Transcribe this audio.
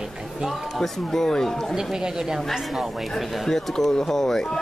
I think Whistleblowing. I think we got to go down this hallway for the. You have to go to the hallway.